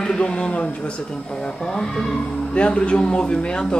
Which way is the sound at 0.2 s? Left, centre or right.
Left.